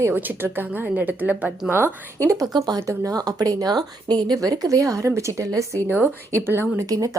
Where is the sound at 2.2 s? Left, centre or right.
Right.